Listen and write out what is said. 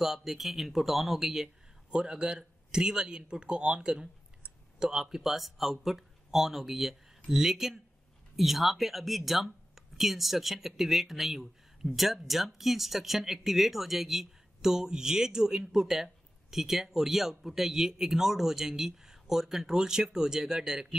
तो आप देखें इनपुट ऑन हो गई है, और अगर 3 वाली इनपुट को ऑन करूं तो आपके पास आउटपुट ऑन हो गई है। लेकिन यहाँ पे अभी जंप की इंस्ट्रक्शन एक्टिवेट नहीं हुई। जब जंप की इंस्ट्रक्शन एक्टिवेट हो जाएगी तो ये जो इनपुट है, ठीक है, और ये आउटपुट है, ये इग्नोर्ड हो जाएंगी और कंट्रोल शिफ्ट हो जाएगा डायरेक्टली।